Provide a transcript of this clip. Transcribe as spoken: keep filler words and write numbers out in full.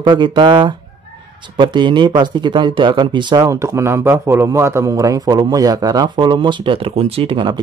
Coba kita seperti ini, pasti kita tidak akan bisa untuk menambah volume atau mengurangi volume ya, karena volume sudah terkunci dengan aplikasi.